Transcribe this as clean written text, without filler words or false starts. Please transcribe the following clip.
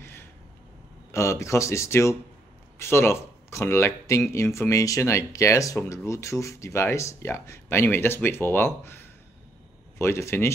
Because it's still sort of collecting information, I guess, from the Bluetooth device. Yeah, but anyway, just wait for a while for it to finish.